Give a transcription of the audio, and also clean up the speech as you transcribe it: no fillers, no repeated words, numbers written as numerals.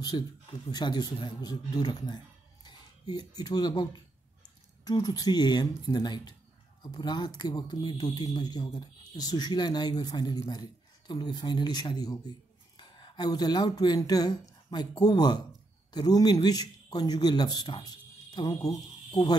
उससे शादीशुदा है, उसे दूर रखना है। It was about 2 to 3 a.m. in the night. अब रात के वक्त में 2-3 बज गया होगा था। Sushila and I were finally married. तो हम लोग फाइनली शादी हो गई। I was allowed to enter my covert, the room in which conjugal love starts. तब हमको कोभर।